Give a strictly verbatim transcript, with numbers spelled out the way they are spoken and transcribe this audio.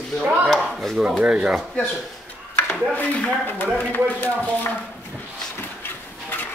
Yeah, let it go in. There you go. Yes, sir. Would that be, would that be wedged down far enough?